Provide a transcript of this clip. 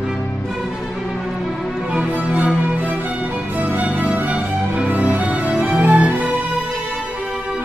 (no speech)